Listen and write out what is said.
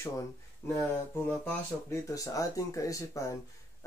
Na pumapasok dito sa ating kaisipan.